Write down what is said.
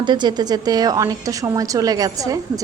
আমাদের যেতে যেতে অনেকটা সময় চলে গেছে।